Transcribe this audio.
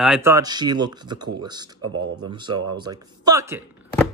I thought she looked the coolest of all of them, so I was like, fuck it.